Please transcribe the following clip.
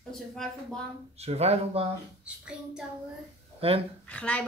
Een survivalbaan. Survivalbaan. Springtouwen. En? Glijbaan.